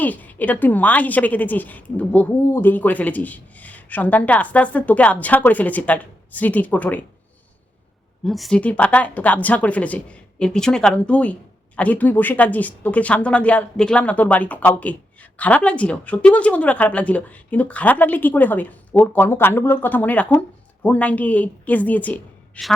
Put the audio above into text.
এটা তুই মা হিসেবে কেঁদেছিস, কিন্তু বহু দেরি করে ফেলেছিস। সন্তানটা আস্তে আস্তে তোকে আবঝা করে ফেলেছে তার স্মৃতির কোঠরে, স্মৃতির পাতায় তোকে আবঝা করে ফেলেছে। এর পিছনে কারণ তুই। আজকে তুই বসে কাঁদছিস, তোকে সান্ত্বনা দেওয়া দেখলাম না তোর বাড়ির কাউকে। খারাপ লাগছিল, সত্যি বলছি বন্ধুরা, খারাপ লাগছিল। কিন্তু খারাপ লাগলে কী করে হবে? ওর কর্মকাণ্ডগুলোর কথা মনে রাখুন। 498 কেস দিয়েছে।